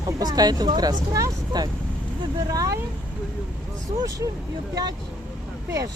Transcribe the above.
Опускаєте в краску. Краску, Так. Вибираємо, сушимо і опять пишемо.